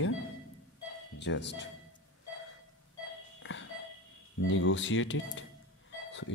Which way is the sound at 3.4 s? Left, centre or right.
Left.